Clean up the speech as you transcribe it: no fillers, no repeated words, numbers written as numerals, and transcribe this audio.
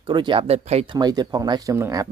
ក៏ដូចជា update page ថ្មីទៀតផងដែរខ្ញុំនឹង។